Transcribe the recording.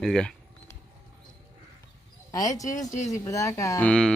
ఇదిగా. అదే చూసి చూసి ఇప్పుడు దాకా.